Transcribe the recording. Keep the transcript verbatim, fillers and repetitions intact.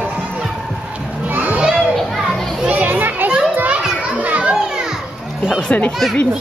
Zijn dat echte? Ja, dat zijn echte vissen.